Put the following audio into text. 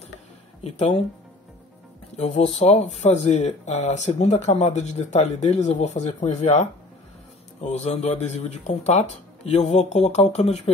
Então, eu vou só fazer a segunda camada de detalhe deles, eu vou fazer com EVA, usando o adesivo de contato, e eu vou colocar o cano de